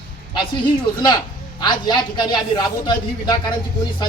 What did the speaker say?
अशी ही योजना आज या ठिकाणी आम्ही राबवत आहेत. ही विनाकारणची कोणी.